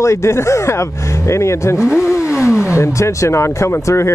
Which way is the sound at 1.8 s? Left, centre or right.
Centre.